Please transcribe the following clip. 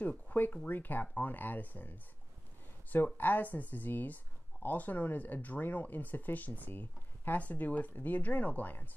Do a quick recap on Addison's. So Addison's disease, also known as adrenal insufficiency, has to do with the adrenal glands.